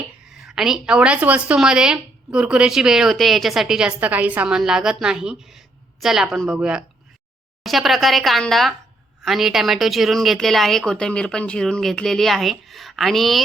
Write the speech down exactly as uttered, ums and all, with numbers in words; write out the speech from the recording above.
आणि एवढ्याच वस्तूमध्ये कुरकुरेची भेळ होते, याच्यासाठी जास्त काही सामान लागत नाही. चला आपण बघूया. अशा प्रकारे कांदा आणि टमॅटो चिरून घेतलेला आहे, कोथिंबीर पण चिरून घेतलेली आहे आणि.